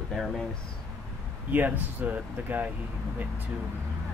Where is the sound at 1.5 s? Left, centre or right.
Right.